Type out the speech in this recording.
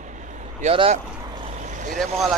Y ahora iremos a la